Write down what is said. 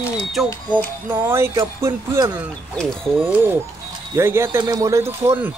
เจ้ากบน้อยกับเพื่อนๆ โอ้โห เยอะแยะเต็มไปหมดเลยทุกคน